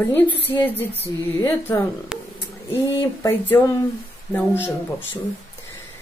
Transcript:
В больницу съездить, и это, и пойдем на ужин, в общем.